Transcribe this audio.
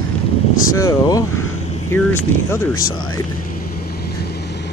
So here's the other side.